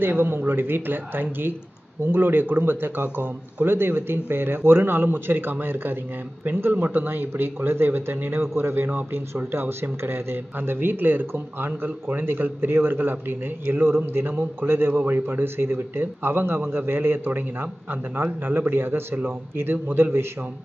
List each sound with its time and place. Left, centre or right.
0.0 s speech: right